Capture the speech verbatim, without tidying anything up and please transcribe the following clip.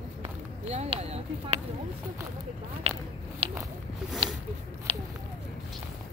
Ja, ja, ja.